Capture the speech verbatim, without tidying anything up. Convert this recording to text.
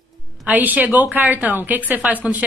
Aí chegou o cartão. O que que você faz quando chega?